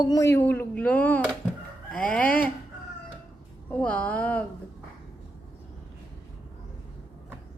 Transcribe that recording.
Huwag mo ihulog lo. Eh. Huwag.